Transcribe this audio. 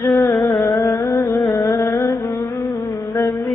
الجان.